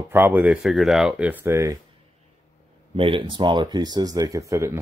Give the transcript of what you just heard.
Probably they figured out if they made it in smaller pieces, they could fit it in a